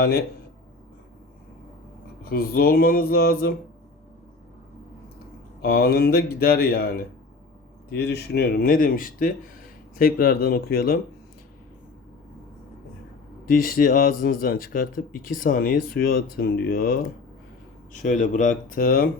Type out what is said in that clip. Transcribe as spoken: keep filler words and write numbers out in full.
Yani hızlı olmanız lazım. Anında gider yani diye düşünüyorum. Ne demişti? Tekrardan okuyalım. Dişli ağzınızdan çıkartıp iki saniye suya atın diyor. Şöyle bıraktım.